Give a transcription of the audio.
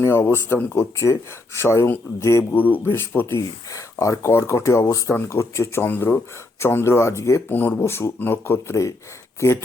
অবস্থান করছে স্বয়ং দেবগুরু বৃহস্পতি, আর কর্কটে অবস্থান করছে চন্দ্র। চন্দ্র আজকে পুনর্বসু নক্ষত্রে। কেতু।